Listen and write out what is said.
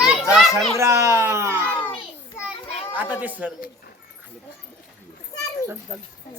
संग्राम. आता ते सर.